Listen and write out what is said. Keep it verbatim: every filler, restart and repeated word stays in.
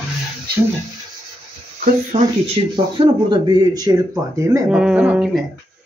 Şimdi. Kız sanki içi baksana burada bir şeylik var değil mi? Baksana Hmm. kime.